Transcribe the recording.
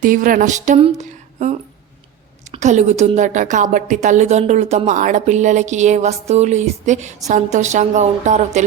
తీవ్ర నష్టం కలుగుతుందట. కాబట్టి తల్లిదండ్రులు తమ ఆడపిల్లలకి ఏ వస్తువులు ఇస్తే సంతోషంగా ఉంటారో.